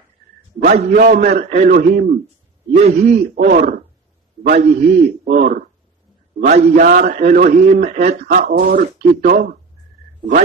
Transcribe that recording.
ויאמר אלוהים, יהי אור, ויהי אור. וירא אלוהים את האור כי טוב.